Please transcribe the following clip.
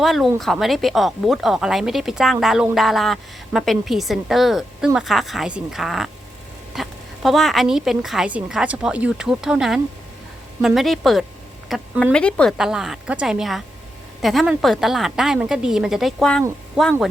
ว่าลุงเขาไม่ได้ไปออกบูธออกอะไร ไม่ได้ไปจ้างดารามาเป็นพรีเซนเตอร์ซึ่งมาค้าขายสินค้า เพราะว่าอันนี้เป็นขายสินค้าเฉพาะ YouTube เท่านั้น มันไม่ได้เปิดตลาดเข้าใจไหมคะ แต่ถ้ามันเปิดตลาดได้มันก็ดี มันจะได้กว้างกว้างกว่า